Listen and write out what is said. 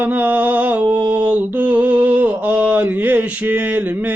oldu al yeşil.